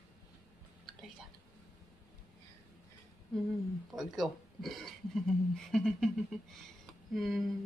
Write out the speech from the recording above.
Lay down. Good girl.